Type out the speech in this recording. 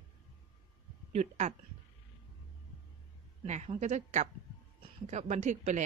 หยุดอัด นะมันก็จะกลับ ก็บันทึกไปแล้ว